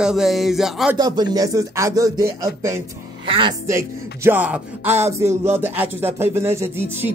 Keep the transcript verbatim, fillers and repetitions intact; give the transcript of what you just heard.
Ladies, I thought Vanessa's actor did a fantastic job. I absolutely love the actress that played Vanessa. She